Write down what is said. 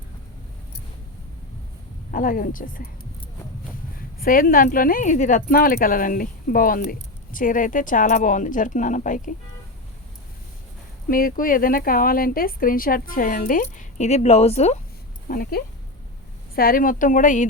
అలాగే ఉంచేసి. సేమ్ దాంట్లోనే ఇది రత్నావళి కలర్ అండి. బాగుంది చీర అయితే, చాలా బాగుంది. జరుపునాను పైకి. మీకు ఏదైనా కావాలంటే స్క్రీన్ షాట్ చేయండి. ఇది బ్లౌజు మనకి. శారీ మొత్తం కూడా ఈ.